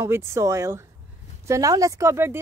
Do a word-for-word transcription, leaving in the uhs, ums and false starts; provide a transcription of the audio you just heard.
With soil. So now let's cover this.